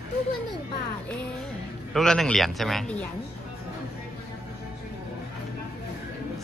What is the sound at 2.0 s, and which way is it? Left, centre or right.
Speech, centre.